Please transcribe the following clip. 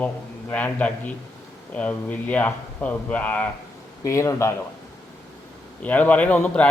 ഗ്രാൻഡാക്കി വലിയ പേരുണ്ടാക്കണം. ഇയാൾ പറയുന്ന ഒന്നും.